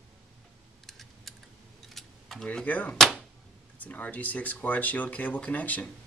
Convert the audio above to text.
There you go. It's an RG6 QuadShield cable connection.